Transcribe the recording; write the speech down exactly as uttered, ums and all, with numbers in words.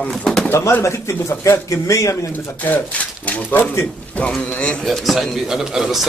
طب ما ما تكتب مفكات، كمية من المفكات. ما هو طعم اكتب. طعم إيه؟ يا سعيد بيه، أنا أنا بس.